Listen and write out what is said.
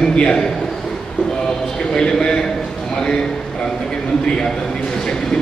किया है। उसके पहले मैं हमारे प्रांत के मंत्री आदरणीय प्रशांत।